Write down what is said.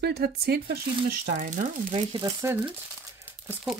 Bild hat 10 verschiedene Steine und welche das sind, das gucken